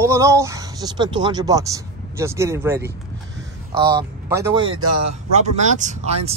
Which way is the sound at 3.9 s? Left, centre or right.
Centre.